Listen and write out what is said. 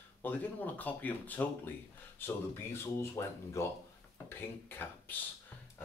Well, they didn't want to copy them totally, so the Beatles went and got pink caps.